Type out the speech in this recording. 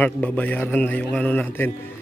Mark, babayaran na yung ano natin.